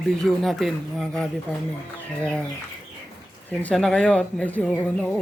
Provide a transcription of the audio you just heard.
Video natin, mga kahabi farming. Kaya pasensya na kayo at medyo.